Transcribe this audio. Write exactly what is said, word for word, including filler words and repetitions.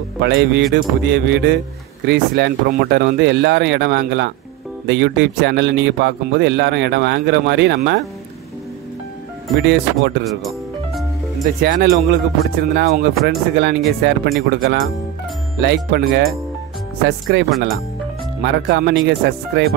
பழைய வீடு, புதிய வீடு, Greece land promoter வந்து எல்லாரும் இடம் வாங்கலாம். இந்த யூடியூப் சேனலை நீங்கள் பார்க்கும்போது எல்லாரும் இடம் வாங்குற மாதிரி நம்ம வீடியோஸ் போட்டுருக்கோம். இந்த சேனல் உங்களுக்கு பிடிச்சிருந்துன்னா உங்கள் ஃப்ரெண்ட்ஸுக்கெல்லாம் நீங்கள் ஷேர் பண்ணி கொடுக்கலாம். லைக் பண்ணுங்கள், சப்ஸ்கிரைப் பண்ணலாம். மறக்காமல் நீங்கள் சப்ஸ்கிரைப்.